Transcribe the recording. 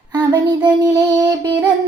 அவனிதனிலே.